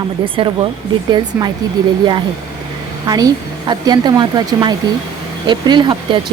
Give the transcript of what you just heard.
यामध्ये सर्व डिटेल्स माहिती दिलेली आहे. आणि अत्यंत महत्त्वाची माहिती, एप्रिल हप्त्याचे.